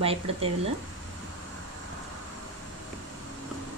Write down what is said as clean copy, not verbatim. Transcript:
பயப்பட தேவையில்லை.